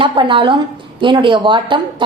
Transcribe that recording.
பண்ணாலும் என்னுடைய வாட்டம்.